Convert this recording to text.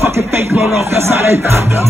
Fucking face blown off, that's how they.